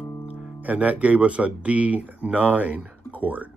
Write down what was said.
And that gave us a D9 chord.